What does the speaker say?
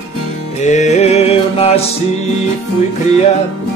Eu nasci, fui criado.